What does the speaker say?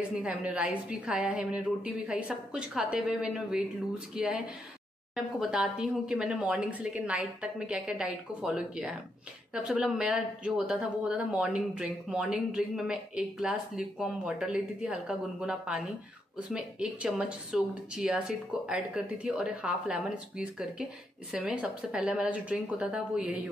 नहीं खाई, मैंने राइस भी खाया है, मैंने रोटी भी खाई, सब कुछ खाते हुए मैंने वेट लूज़ किया है। मैं आपको बताती हूँ कि मैंने मॉर्निंग से लेकर नाइट तक में क्या क्या डाइट को फॉलो किया है। सबसे पहले मेरा जो होता था वो होता था morning drink. Morning drink में मैं एक glass lukewarm water लेती थी, हल्का गुनगुना पानी, उसमें एक चम्मच soaked chia seed को ऐड करती थी और एक half lemon squeeze करके इसे मैं सबसे पहले मेरा जो ड्रिंक होता था वो यही।